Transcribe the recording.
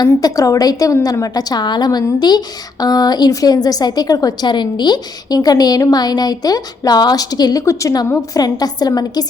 అంత క్రౌడ్ అయితే ఉందనమాట. చాలామంది ఇన్ఫ్లుయెన్సర్స్ అయితే ఇక్కడికి వచ్చారండి. ఇంకా నేను మా ఆయన అయితే లాస్ట్కి వెళ్ళి కూర్చున్నాము. ఫ్రంట్ అస్సలు మనకి.